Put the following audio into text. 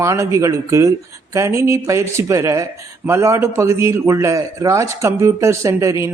மாணவிகளுக்கு கணினி பயிற்சி பெற மலாடு பகுதியில் உள்ள ராஜ் கம்ப்யூட்டர் சென்டரின்